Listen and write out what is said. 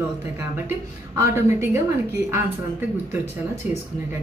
అవుతాయి కాబట్టి ఆటోమేటిక్గా మనకి ఆన్సర్ అంతా గుర్తొచ్చేలా చేసుకునేటట్టు.